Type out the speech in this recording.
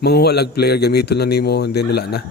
Manguha lag player, gamiton na nimo and then wala na.